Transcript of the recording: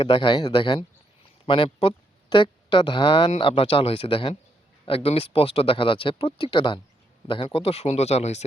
দেখাই, দেখেন মানে প্রত্যেকটা ধান আপনার চাল হয়েছে, দেখেন একদম স্পষ্ট দেখা যাচ্ছে প্রত্যেকটা ধান, দেখেন কত সুন্দর চাল হয়েছে।